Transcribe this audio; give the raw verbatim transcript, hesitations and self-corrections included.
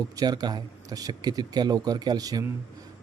उपचार काय? तर शक्य तितक्या लवकर कॅल्शियम.